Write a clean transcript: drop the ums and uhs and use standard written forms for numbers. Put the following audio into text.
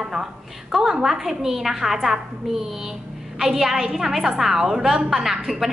เนาะก็หวังว่าคลิปนี้นะคะจะมีไอเดียอะไรที่ทำให้สาวๆ เริ่มตระหนักถึงปัญ